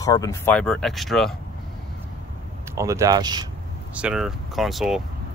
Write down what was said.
Carbon fiber extra on the dash, center console.